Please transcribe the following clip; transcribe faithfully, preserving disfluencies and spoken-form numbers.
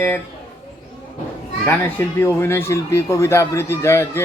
গানের শিল্পী, অভিনয় শিল্পী, কবিতা আবৃত্তি, যে।